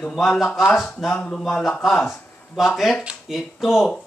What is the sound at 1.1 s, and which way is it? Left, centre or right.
Speech, centre.